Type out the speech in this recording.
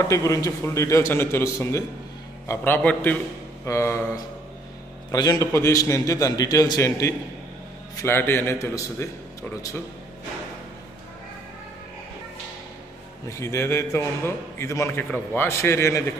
Property గురించి full details అనేది తెలుస్తుంది. ఆ property present position ఏంటి, దాని డీటెయిల్స్ ఏంటి, ఫ్లాట్ అనేది తెలుస్తుంది. చూడొచ్చు. మీకు ఇది ఏదైతే ఉందో ఇది మనకి ఇక్కడ వాష్ ఏరియా అనేది.